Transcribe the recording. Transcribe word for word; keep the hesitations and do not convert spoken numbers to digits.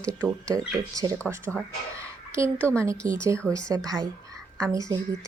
একটু উঠতে পেট ছেড়ে কষ্ট হয়। কিন্তু মানে কী যে হয়েছে ভাই, আমি সেহরিতে।